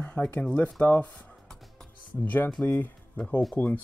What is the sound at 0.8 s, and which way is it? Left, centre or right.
Speech, left.